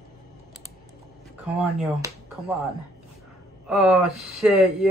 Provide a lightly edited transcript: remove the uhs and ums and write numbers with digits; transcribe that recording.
Come on, yo. Come on. Oh, shit, yo.